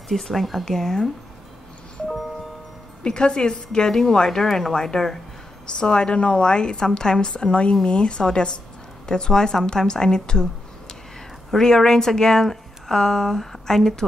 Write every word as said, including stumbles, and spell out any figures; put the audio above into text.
This length again, because it's getting wider and wider, so I don't know why it's sometimes annoying me. So that's that's why sometimes I need to rearrange again. Uh, I need to.